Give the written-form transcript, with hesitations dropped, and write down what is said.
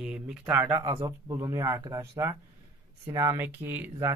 Miktarda azot bulunuyor arkadaşlar. Sinameki zaten.